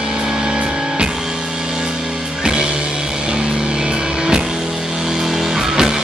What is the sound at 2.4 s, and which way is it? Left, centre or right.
Music, right.